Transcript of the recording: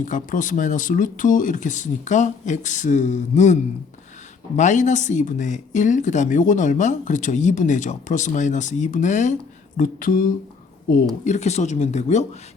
플러스 마이너스 루트 이렇게 쓰니까 x는 마이너스 2분의 1, 그 다음에 요건 얼마? 그렇죠. 2분의죠. 플러스 마이너스 2분의 루트 5 이렇게 써주면 되고요.